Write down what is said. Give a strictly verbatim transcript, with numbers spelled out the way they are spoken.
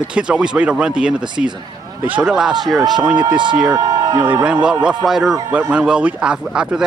The kids are always ready to run at the end of the season. They showed it last year, they're showing it this year. You know, they ran well at Rough Rider, ran well week after that.